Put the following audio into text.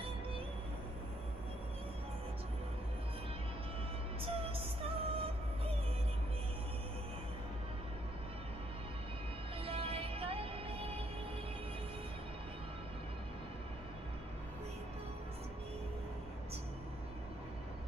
Need you to stop needing me like I need. We both need to.